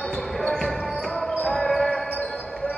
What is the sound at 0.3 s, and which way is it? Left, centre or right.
Basketball bounce, centre.